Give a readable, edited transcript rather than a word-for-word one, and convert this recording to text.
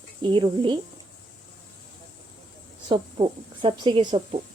ಈರುಳ್ಳಿ, ಸೊಪ್ಪು, ಸಬ್ಸಿಗೆ ಸೊಪ್ಪು.